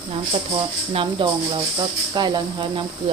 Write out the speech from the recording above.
น้ำกระท้อนน้ำดองเราก็ใกล้แล้วนะคะน้ำเกลือ